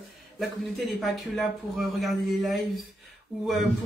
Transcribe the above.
La communauté n'est pas que là pour regarder les lives ou pour